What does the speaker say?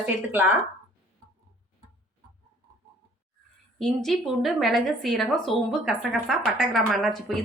சேர்த்துக்கலாம். இஞ்சி, பூண்டு, மிளகு, சீரகம், சோம்பு, கசகசா, பட்டை கிராம்பு, அன்னாச்சி பூ.